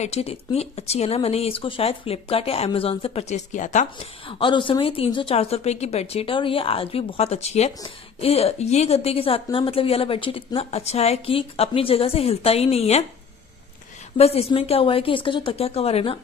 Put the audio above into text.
Bedsheet इतनी अच्छी है ना, मैंने इसको शायद फ्लिपकार्ट या अमेज़न से परचेस किया था और उस समय ये 300-400 रुपए की बेडशीट है और ये आज भी बहुत अच्छी है। ये गद्दे के साथ ना, मतलब ये वाला बेडशीट इतना अच्छा है कि अपनी जगह से हिलता ही नहीं है। बस इसमें क्या हुआ है कि इसका जो तकिया कवर है ना,